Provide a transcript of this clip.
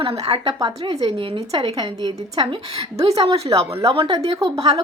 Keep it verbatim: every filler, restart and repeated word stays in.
আমি আরেকটা পাত্রে যে নিয়ে নিচ্ছি, আর এখানে দিয়ে দিচ্ছি আমি দুই চামচ লবণ। লবণটা দিয়ে খুব ভালো।